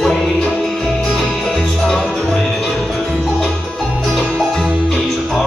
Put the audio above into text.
Ways from the river. He's a